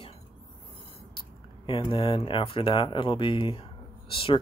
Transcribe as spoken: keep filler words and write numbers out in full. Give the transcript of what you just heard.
And then after that, it'll be circuit.